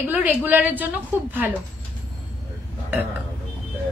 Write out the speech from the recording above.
এগুলো রেগুলারের জন্য খুব ভালো।